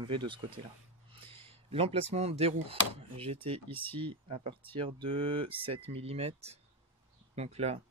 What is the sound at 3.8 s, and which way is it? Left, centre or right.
Speech, centre.